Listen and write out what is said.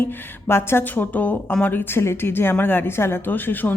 বাচ্চা ছোট, আমার ওই ছেলেটি যে আমার গাড়ি চালাতো, সে।